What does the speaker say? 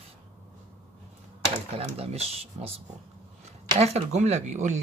الكلام ده مش مظبوط. آخر جملة بيقول.